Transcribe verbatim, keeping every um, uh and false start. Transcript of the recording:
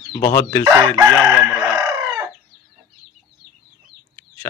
बहुत दिल से लिया हुआ मुर्गा।